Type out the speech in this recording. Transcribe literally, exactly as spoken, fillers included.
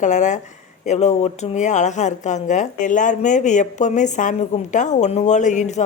கலராக எவ்வளோ ஒற்றுமையாக அழகாக இருக்காங்க. எல்லாருமே எப்போவுமே சாமி கும்பிட்டா ஒன்று போல் யூனிஃபார்ம்.